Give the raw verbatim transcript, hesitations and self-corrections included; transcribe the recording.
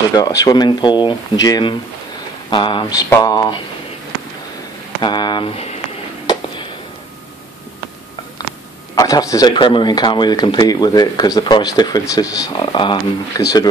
We've got a swimming pool, gym, um, spa. Um, I'd have to say Premier Inn can't really compete with it because the price difference is um, considerable.